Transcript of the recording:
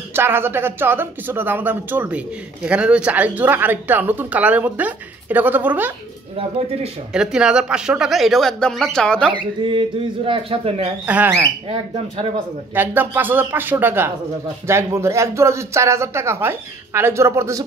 4000 টাকা চাওয়া দাম, কিছুটা দাম দামি চলবে। এখানে রয়েছে আরেক জোড়া, আরেকটা নতুন কালারের মধ্যে, এটা কত পড়বে? এটা 3500। এটা 3500 টাকা, এটাও একদম না চাওয়া দাম। যদি দুই জোড়া একসাথে নেয়, হ্যাঁ হ্যাঁ, একদম 5500 টাকা। একদম 5500 টাকা। 5500। যাই হোক বন্ধুরা, এক জোড়া যদি 4000 টাকা হয়, আরেক জোড়া পড়তেছে।